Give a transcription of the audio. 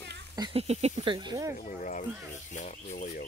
For sure. Stanley Robinson is not really a